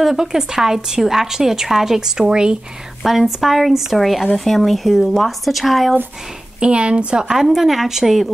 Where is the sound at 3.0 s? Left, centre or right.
Centre.